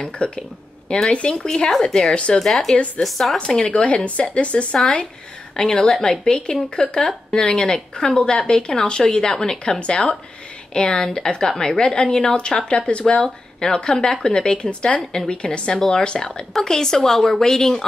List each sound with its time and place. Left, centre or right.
0.2 s a woman's voice: left; by 3.3 s centre
3.3 s speech: left
9.8 s speech: left
11.5 s speech: centre
11.8 s speech: left; by 17.8 s centre